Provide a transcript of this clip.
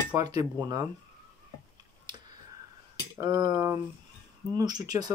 Foarte bună. Nu știu ce să